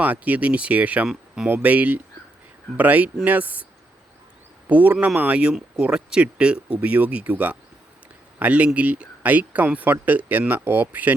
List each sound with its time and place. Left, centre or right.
0.0 s speech: centre
4.7 s speech: centre